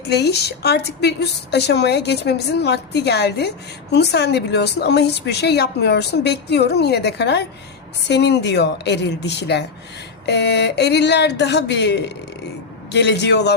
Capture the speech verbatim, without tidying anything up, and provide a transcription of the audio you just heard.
Bekleyiş, artık bir üst aşamaya geçmemizin vakti geldi. Bunu sen de biliyorsun ama hiçbir şey yapmıyorsun. Bekliyorum, yine de karar senin diyor eril dişile. Ee, eriller daha bir geleceği olan.